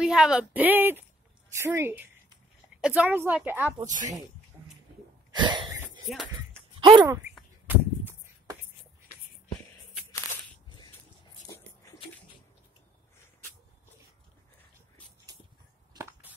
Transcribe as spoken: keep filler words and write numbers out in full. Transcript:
We have a big tree. It's almost like an apple tree. Yeah. Hold on.